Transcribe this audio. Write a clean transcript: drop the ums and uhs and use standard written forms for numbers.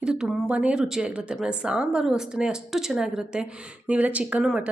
ಇದು ತುಂಬಾ ರುಚಿಯಾಗಿರುತ್ತೆ ಫ್ರೆಂಡ್ಸ್. ಸಾಂಬಾರು ಅಷ್ಟೇ ಅಷ್ಟು ಚೆನ್ನಾಗಿರುತ್ತೆ. ನೀವೆಲ್ಲ ಚಿಕನ್ನು ಮಟನ್.